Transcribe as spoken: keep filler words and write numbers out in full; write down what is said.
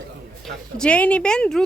যেই নেবেন দ্রুত।